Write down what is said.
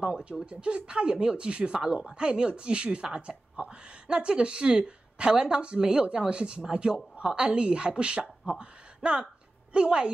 帮我纠正，就是他也没有继续 follow 嘛，他也没有继续发展。好，那这个是台湾当时没有这样的事情吗？有，好，案例还不少。好，那另外一。